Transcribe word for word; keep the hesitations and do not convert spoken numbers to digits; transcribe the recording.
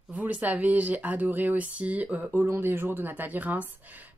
Vous le savez, j'ai adoré aussi euh, Au long des jours de Nathalie Reims.